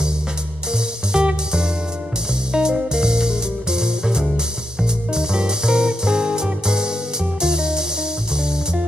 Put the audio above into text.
(no speech)